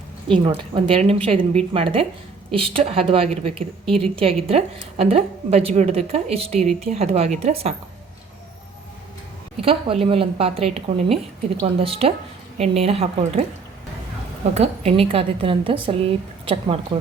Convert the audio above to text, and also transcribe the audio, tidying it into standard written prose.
ಈಗ ನೋಡಿರಿ, 1-2 ನಿಮಿಷ ಇದನ್ನು ಬೀಟ್ ಮಾಡಿದೆ. ಇಷ್ಟು ಹದವಾಗಿರ್ಬೇಕಿದು. ಈ ರೀತಿಯಾಗಿದ್ದರೆ, ಅಂದ್ರೆ ಬಜ್ಜಿ ಬಿಡೋದಕ್ಕೆ ಇಷ್ಟು ಈ ರೀತಿ ಹದವಾಗಿದ್ದರೆ ಸಾಕು. ಈಗ ಒಲೆ ಮೇಲೆ ಒಂದು ಪಾತ್ರೆ ಇಟ್ಕೊಂಡಿನಿ. ಇದಕ್ಕೆ ಒಂದಷ್ಟು ಎಣ್ಣೆನ ಹಾಕ್ಕೊಳ್ರಿ. ಇವಾಗ ಎಣ್ಣೆ ಕಾದೈತನಂತ ಸ್ವಲ್ಪ ಚೆಕ್ ಮಾಡ್ಕೊಳ್ರಿ.